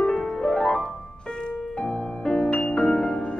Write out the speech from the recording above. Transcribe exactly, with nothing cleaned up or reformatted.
(no speech)